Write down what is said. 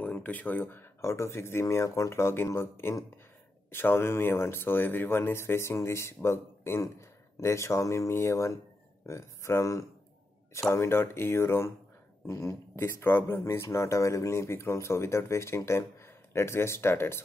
Going to show you how to fix the Mi account login bug in Xiaomi Mi A1. So everyone is facing this bug in their Xiaomi Mi A1 from Xiaomi.eu ROM. This problem is not available in Epic ROM. So without wasting time, let's get started.